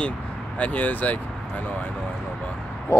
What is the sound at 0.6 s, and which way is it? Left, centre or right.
Speech, left.